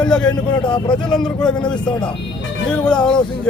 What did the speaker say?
ఎన్నుకున్నట్టు ఆ ప్రజలందరూ కూడా విన్నవిస్తా ఉన్నా, మీరు కూడా ఆలోచించండి.